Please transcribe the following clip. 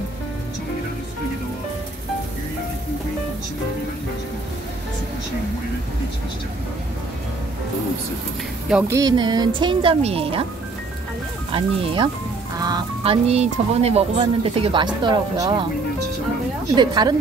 정밀한 설계도와 유일한 도구인 지느러미만 가지고 수컷이 무리를 뿌리치기 시작한다. 여기는 체인점이에요? 아니에요? 아, 아니 저번에 먹어봤는데 되게 맛있더라고요. 근데 다른